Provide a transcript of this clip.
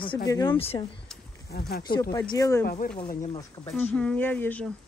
Соберемся. Ага, все поделаем. Повырвала немножко большие. Угу, я вижу.